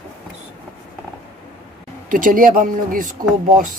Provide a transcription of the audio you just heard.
तो चलिए अब हम लोग इसको बॉक्स